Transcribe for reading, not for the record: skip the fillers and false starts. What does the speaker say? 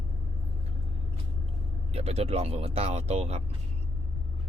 เดี๋ยวไปทดลองเฟิร์มต้าออโต้ครับ